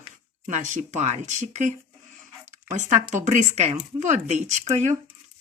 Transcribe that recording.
Наші пальчики. Ось так побризкаємо водичкою.